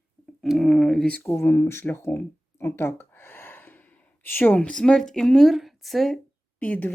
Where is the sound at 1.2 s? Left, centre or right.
Left.